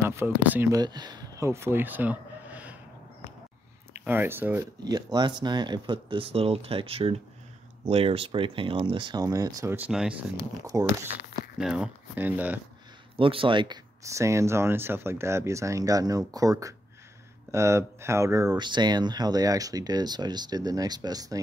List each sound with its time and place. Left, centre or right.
0.0 s speech: centre
3.9 s speech: centre
11.5 s speech: centre
13.1 s speech: right